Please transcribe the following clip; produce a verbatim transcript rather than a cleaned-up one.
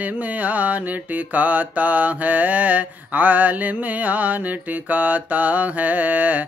आन टिकाता है, आलिम आन टिकाता है।